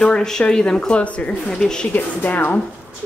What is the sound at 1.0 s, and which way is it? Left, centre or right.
Speech, left.